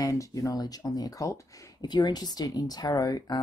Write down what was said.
Your knowledge on the occult. If you're interested in tarot,